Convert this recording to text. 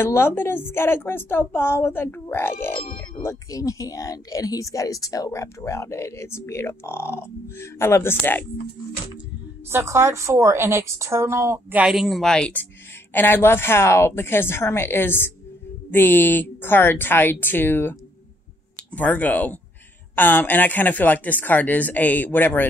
I love that it's got a crystal ball with a dragon looking hand, and he's got his tail wrapped around it. It's beautiful. I love this deck. So card 4, an external guiding light. And I love how, because Hermit is the card tied to Virgo, and I kind of feel like this card is a, whatever.